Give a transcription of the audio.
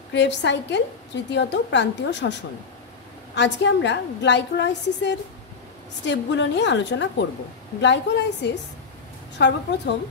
Krebs cycle, তৃতীয়ত প্রান্তীয় শ্বসন। আজকে আমরা গ্লাইকোলাইসিসের স্টেপগুলো নিয়ে আলোচনা করব। গ্লাইকোলাইসিস সর্বপ্রথম।